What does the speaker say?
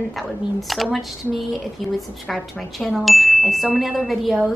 That would mean so much to me if you would subscribe to my channel. I have so many other videos.